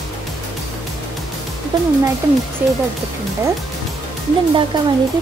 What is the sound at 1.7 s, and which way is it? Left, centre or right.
Speech, centre.